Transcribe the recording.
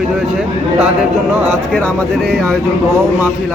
হয়েছে, তাদের জন্য আজকের আমাদের এই আয়োজন দোয়া ও মাহফিল।